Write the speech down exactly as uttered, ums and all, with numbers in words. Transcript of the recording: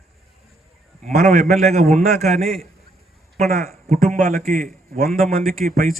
మనం ఎమ్మెల్యేగా ఉన్నా కానీ మన కుటుంబాలకి వంద మందికి పై.